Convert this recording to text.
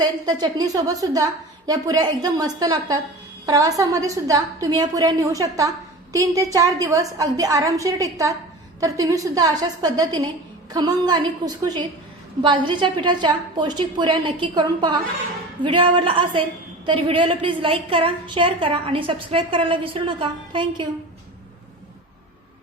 तर चटणीसोबत सुद्धा या पुऱ्या एकदम मस्त लागतात. प्रवासामध्ये सुद्धा तुम्ही या पुऱ्या नेऊ शकता. 3 ते 4 दिवस अगदी आरामशीर टिकतात. तर तुम्ही सुद्धा अशाच पद्धतीने खमंग आणि खुसखुशीत बाजरीच्या पिठाच्या पौष्टिक पुऱ्या नक्की करून पहा. व्हिडिओ आवडला असेल तर व्हिडिओला प्लीज लाईक करा, शेअर करा आणि सबस्क्राईब करायला विसरू नका. Thank you.